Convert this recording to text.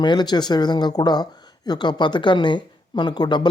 మేలు చేసే విధంగా కూడా ఈ యొక్క పథకాన్ని మనకు డబ్బులు.